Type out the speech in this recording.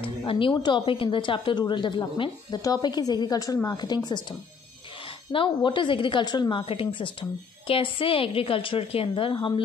A new topic in the chapter Rural Development. The topic is agricultural marketing system. Now, what is agricultural marketing system? कैसे agriculture के अंदर हम